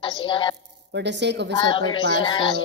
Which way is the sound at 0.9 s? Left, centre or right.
Right.